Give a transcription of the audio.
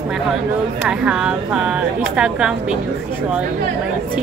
My handles, I have Instagram, Benny Official, my